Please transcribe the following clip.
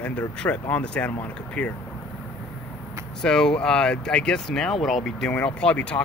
End their trip on the Santa Monica Pier. So I guess now what I'll be doing, I'll probably be talking.